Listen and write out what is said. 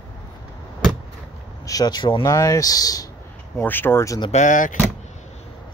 Shuts real nice. More storage in the back.